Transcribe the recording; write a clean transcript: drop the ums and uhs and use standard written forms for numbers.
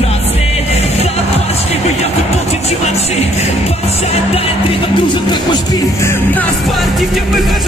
Взрослей. За пачки я футболке Дживанши. Большая ритм дружит, как мой шпиц. На спортивке выхожу.